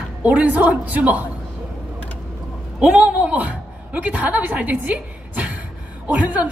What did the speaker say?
오른손 주먹. 어머 어머 어머, 왜 이렇게 단합이 잘 되지? 자, 오른손.